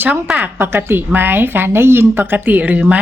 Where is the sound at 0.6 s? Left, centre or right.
Right.